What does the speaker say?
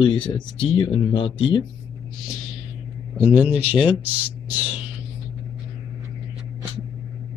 Ist jetzt die und mehr die. Und wenn ich jetzt